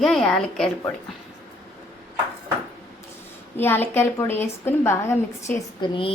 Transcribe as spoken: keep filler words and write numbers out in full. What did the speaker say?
యాలక్కాయల పొడి. ఈ యాలక్కాయల పొడి వేసుకుని బాగా మిక్స్ చేసుకుని.